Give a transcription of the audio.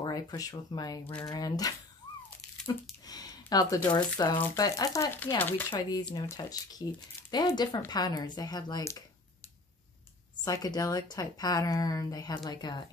I push with my rear end out the door. So, but I thought, yeah, we try these NoTouch key. They had different patterns. They had like psychedelic type pattern. They had like a